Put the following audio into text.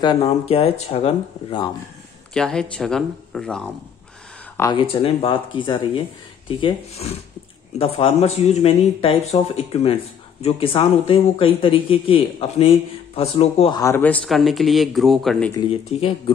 का नाम क्या है? छगन राम। क्या है? छगन राम। आगे चलें, बात की जा रही है, ठीक है। The farmers use many types of equipments. जो किसान होते हैं वो कई तरीके के अपने फसलों को हार्वेस्ट करने के लिए, ग्रो करने के लिए, ठीक है।